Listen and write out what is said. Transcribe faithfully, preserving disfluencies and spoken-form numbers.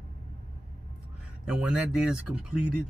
And when that data is completed,